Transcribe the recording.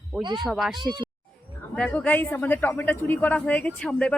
ওই যে সব আসছে। দেখো গাইস, আমাদের টমেটো চুরি করা হয়ে গেছে, আমরা এবার।